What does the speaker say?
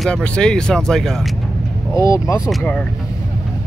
That Mercedes sounds like a old muscle car.